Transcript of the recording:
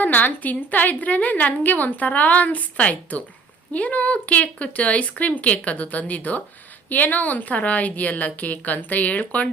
ನಾನು ತಿಂತಾ ಇದ್ರೇ ನನಗೆ ಒಂಥರ ಅನಿಸ್ತಾ ಇತ್ತು, ಏನೋ cake, ice cream cake ಅದು ತಂದಿದ್ದು, ಏನೋ ಒಂಥರ ಇದೆಯಲ್ಲ ಕೇಕ್ ಅಂತ ಹೇಳ್ಕೊಂಡು.